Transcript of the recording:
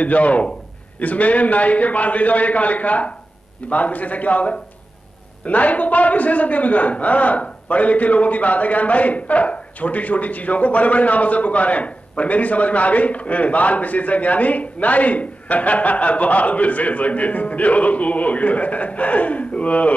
जाओ, इसमें नाई के पास ले जाओ, ये कहाँ लिखा? ये बाल विशेषज्ञ क्या होगा? नाई को बाल विशेषज्ञ भी कहा। हाँ, पढ़े लिखे लोगों की बात है ज्ञान भाई, छोटी छोटी चीजों को बड़े बड़े नामों से पुकारे हैं, पर मेरी समझ में आ गई, बाल विशेषज्ञ यानी नाई। बाल विशेषज्ञ, ये तो खूब हो गया। वाह।